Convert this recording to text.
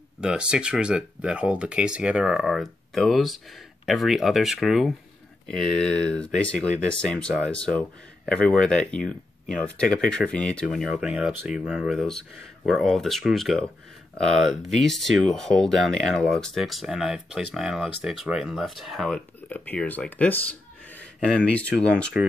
The six screws that hold the case together are those. Every other screw is basically this same size. So everywhere that you know, take a picture if you need to when you're opening it up so you remember those where all the screws go. These two hold down the analog sticks, and I've placed my analog sticks right and left how it appears like this. And then these two long screws